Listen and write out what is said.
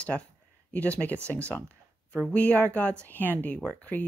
Stuff. You just make it sing-song. For we are God's handiwork, created.